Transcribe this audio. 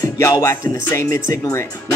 Y'all acting the same, it's ignorant.